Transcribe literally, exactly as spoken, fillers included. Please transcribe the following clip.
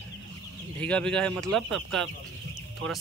भीगा भीगा है, मतलब आपका थोड़ा।